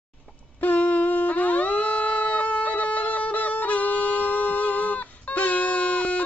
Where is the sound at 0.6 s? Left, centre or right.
Left.